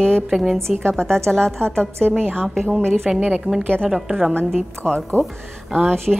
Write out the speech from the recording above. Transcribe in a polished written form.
Pregnancy का पता चला था तब से मैं यहाँ पे हूँ। मेरी फ्रेंड ने रेकमेंड किया था डॉक्टर रमनदीप कौर को। शी.